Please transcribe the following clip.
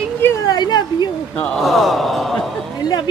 Thank you. I love you. Oo. I love